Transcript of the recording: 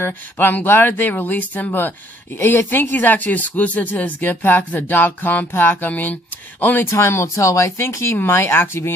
But I'm glad that they released him, but I think he's actually exclusive to this gift pack, the .com pack. I mean, only time will tell, but I think he might actually be